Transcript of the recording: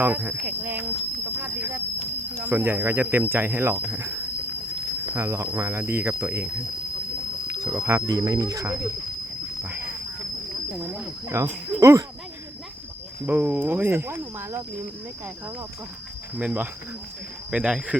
ต้องฮะ แข็งแรงสุขภาพดีก็ ส่วนใหญ่ก็จะเต็มใจให้หลอกฮะ ถ้าหลอกมาแล้วดีกับตัวเองฮะสุขภาพดีไม่มีขาย ไป เอาอู้ บุย ว่าหนูมารอบนี้มันไม่ไกลเท่ารอบก่อน เมนบอไปได้คือ